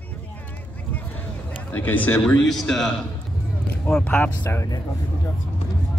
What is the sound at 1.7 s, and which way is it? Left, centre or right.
Speech, left.